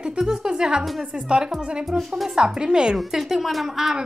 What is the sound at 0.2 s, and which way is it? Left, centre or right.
A woman's voice, centre.